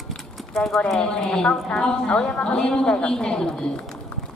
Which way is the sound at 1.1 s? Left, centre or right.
Centre.